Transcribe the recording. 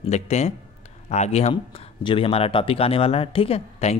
देखते हैं आगे हम जो भी हमारा टॉपिक आने वाला है, ठीक है। Thank.